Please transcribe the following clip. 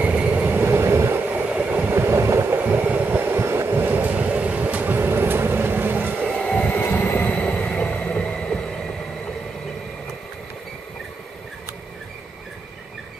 (no speech)